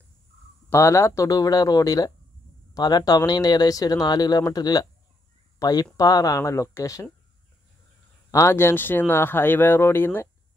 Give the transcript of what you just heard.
പാലാ തൊടുപുഴ റോഡിൽ പാലാ ടൗണിൽ നിന്ന് ഏകദേശം ഒരു 4 കിലോമീറ്ററിൽ പൈപ്പാറാണ് ലൊക്കേഷൻ. ആ ജംഗ്ഷനിൽ നിന്ന്, ആ ഹൈവേ റോഡിൽ നിന്ന്